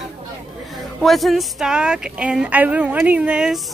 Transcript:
Was in stock, and I've been wanting this.